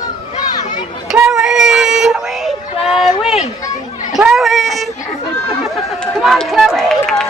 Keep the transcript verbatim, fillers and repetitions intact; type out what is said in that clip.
Chloe! Chloe! Chloe! Come on, Chloe!